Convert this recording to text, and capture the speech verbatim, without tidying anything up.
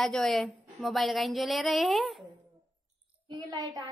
जो है मोबाइल का एंजॉय ले रहे हैं। क्योंकि लाइट।